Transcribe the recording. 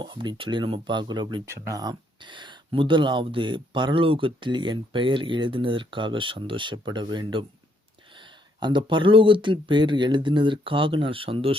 அப்படின்னு சொல்லி நம்ம பார்க்குறோம் அப்படின்னு சொன்னால், முதலாவது பரலோகத்தில் என் பெயர் எழுதினதற்காக சந்தோஷப்பட வேண்டும். அந்த பரலோகத்தில் பெயர் எழுதினதற்காக நான்.